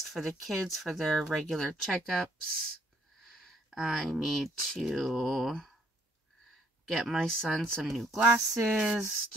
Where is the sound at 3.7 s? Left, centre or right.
Centre.